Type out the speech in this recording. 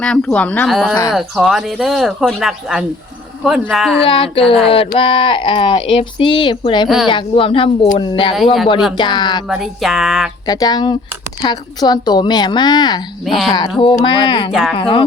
น้ำท่วมนำบ่ค่ะ เออ ขอเด้อ คนละอัน คนละ เพื่อเกิดว่า FC ผู้ใดเพิ่นอยากร่วมทำบุญ อยากร่วมบริจาค บริจาค ก็จั่งทักส่วนตัวแม่มาเนาะค่ะ โทรมา บริจาค เนาะค่ะเนาะ